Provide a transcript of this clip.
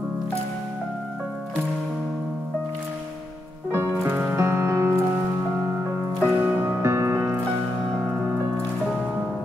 (no speech)